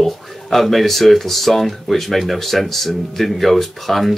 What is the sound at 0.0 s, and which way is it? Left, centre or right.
Speech, centre.